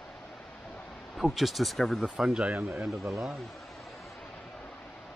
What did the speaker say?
Poke just discovered the fungi on the end of the log.